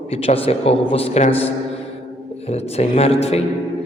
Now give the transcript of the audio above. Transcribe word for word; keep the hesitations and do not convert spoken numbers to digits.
Під час якого воскрес цей мертвий.